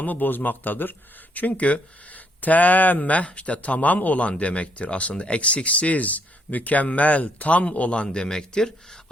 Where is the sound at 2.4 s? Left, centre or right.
Left.